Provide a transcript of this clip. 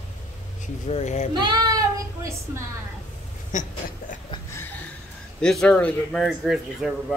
She's very happy. Merry Christmas! It's early, but Merry Christmas, everybody.